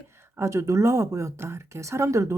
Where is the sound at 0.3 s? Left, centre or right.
Right.